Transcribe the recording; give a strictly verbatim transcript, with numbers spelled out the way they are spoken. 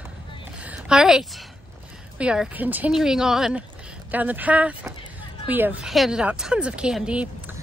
All right, we are continuing on down the path. We have handed out tons of candy.